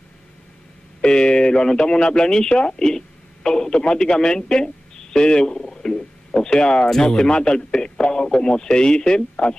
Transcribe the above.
Lo anotamos en una planilla y automáticamente se devuelve. O sea, no se mata el pescado como se dice.